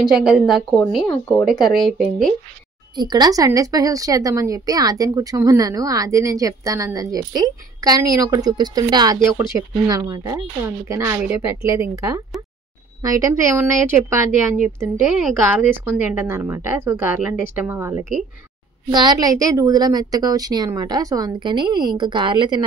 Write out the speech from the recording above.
చూపించాం కదా ఇందాక కోడిని, ఆ కోడే కర్రీ అయిపోయింది. ఇక్కడ సండే స్పెషల్స్ చేద్దామని చెప్పి ఆద్యని కూర్చోమన్నాను. ఆద్య నేను చెప్తానందని చెప్పి, కానీ నేను ఒకటి చూపిస్తుంటే ఆద్య ఒకటి చెప్తుంది అనమాట. సో అందుకని ఆ వీడియో పెట్టలేదు. ఇంకా ఐటమ్స్ ఏమున్నాయో చెప్పు ఆద్య అని చెప్తుంటే గారె తీసుకొని తింటుంది అనమాట. సో గారెలు అంటే ఇష్టమా వాళ్ళకి. గారెలు అయితే దూదిలా మెత్తగా వచ్చినాయి అనమాట. సో అందుకని ఇంకా గారెలు తిన్నారు.